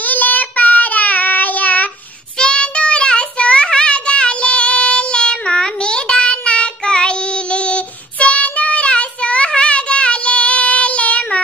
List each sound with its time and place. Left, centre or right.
0.0 s child singing: left
2.3 s child singing: left